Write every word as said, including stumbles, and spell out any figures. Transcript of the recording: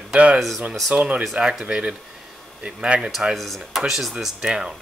It does is when the solenoid is activated, it magnetizes and it pushes this down.